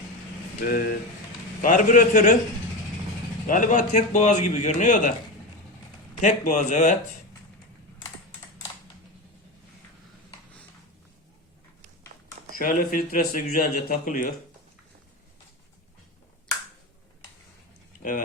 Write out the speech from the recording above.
Karbüratörü galiba tek boğaz gibi görünüyor da. Tek boğaz, evet. Şöyle filtresi de güzelce takılıyor. Evet.